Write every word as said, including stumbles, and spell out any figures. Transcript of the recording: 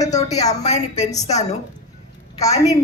తోటి ఆ అమ్మాయిని పెంచుతాను, కానీ.